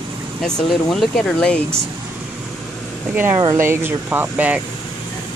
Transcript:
That's the little one. Look at her legs. Look at how her legs are popped back.